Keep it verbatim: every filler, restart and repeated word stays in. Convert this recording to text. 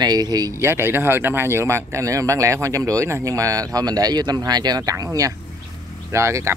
Này thì giá trị nó hơn trăm hai nhiều lắm bạn. Cái này mình bán lẻ khoảng trăm rưỡi nè, nhưng mà thôi mình để vô trăm hai cho nó trắng luôn nha. Rồi cái cặp.